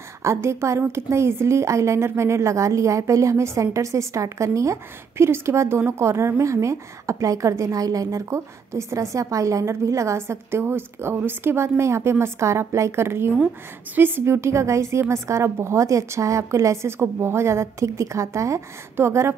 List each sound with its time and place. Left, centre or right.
0.2 s a woman's voice: right